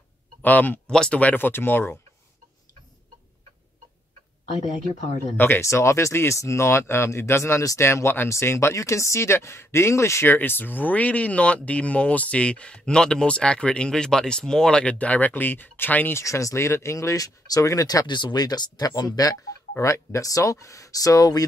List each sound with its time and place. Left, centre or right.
0.4 s speech: left
0.9 s speech: centre
1.2 s speech: left
5.6 s speech: left
10.3 s speech: left
16.2 s speech: left
18.9 s speech: left
19.8 s speech: left